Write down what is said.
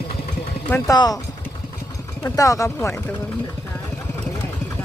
มันต่อกับหวยตัวนั้น